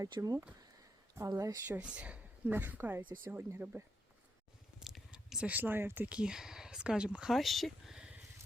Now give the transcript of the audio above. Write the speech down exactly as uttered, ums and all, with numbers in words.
Чому, але щось не шукаються сьогодні гриби. Зайшла я в такі, скажімо, хащі.